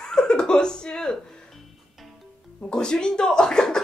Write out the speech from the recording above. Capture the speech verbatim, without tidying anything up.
ご朱ご朱輪と。